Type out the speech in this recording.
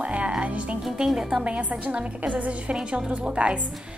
A gente tem que entender também essa dinâmica que às vezes é diferente em outros locais.